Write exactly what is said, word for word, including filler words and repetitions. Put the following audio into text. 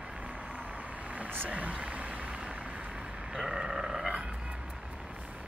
That's sand.